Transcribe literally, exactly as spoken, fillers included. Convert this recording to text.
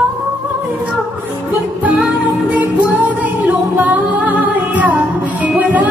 Ba't parang di pwedeng lumaya? Wala.